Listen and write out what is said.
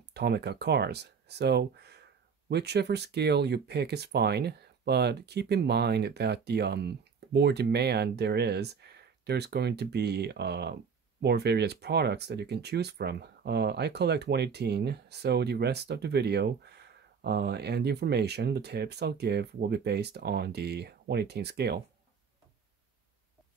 Tomica cars. So whichever scale you pick is fine, but keep in mind that the more demand there is, there's going to be more various products that you can choose from. I collect 1/18, so the rest of the video and the information, the tips I'll give will be based on the 1/18 scale.